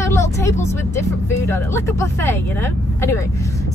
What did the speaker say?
Little tables with different food on it, like a buffet, you know? Anyway.